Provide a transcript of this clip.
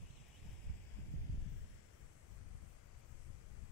(no speech)